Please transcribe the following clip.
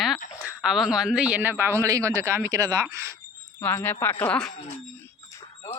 அவங்க வந்து என்ன அவங்களையும் கொஞ்சம் காமிக்கிறதான். வாங்க பார்க்கலாம்.